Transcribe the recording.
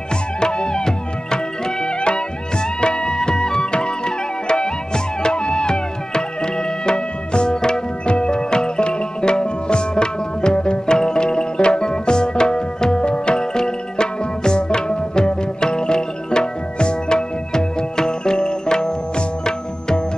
(no speech)